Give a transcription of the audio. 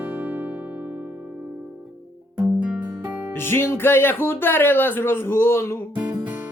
Жінка як ударила з розгону.